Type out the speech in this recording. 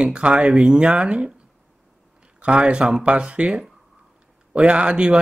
කාය විඥානය, කාය සම්පස්සය, ඔය ආදී.